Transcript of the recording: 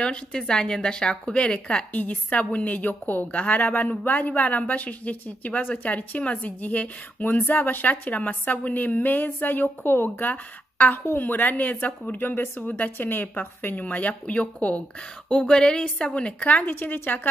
Rero nshuti zanjye, ndashaka kubereka iyi sabune yo koga. Hari abantu bari barambajije iki kibazo cyari kimaze igihe ngo nzabashakire amasabune meza yo koga ahumura neza, ku buryo mbese uba udakeneye parufe nyuma yo koga. Ubwo rero iyi sabune, kandi ikindi cya.